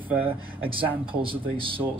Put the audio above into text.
Examples of these sorts.